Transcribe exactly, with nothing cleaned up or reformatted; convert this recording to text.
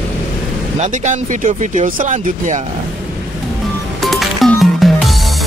Nantikan video-video selanjutnya.